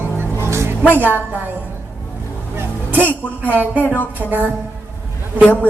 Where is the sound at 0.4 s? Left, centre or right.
Right.